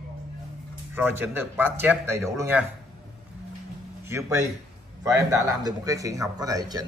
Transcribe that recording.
Rồi chỉnh được bass chép đầy đủ luôn nha. UP. Và em đã làm được một cái khiển học có thể chỉnh.